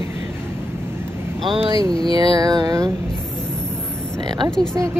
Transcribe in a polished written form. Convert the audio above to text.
Oh yeah. Auntie said.